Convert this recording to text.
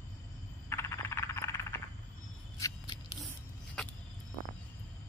(no speech)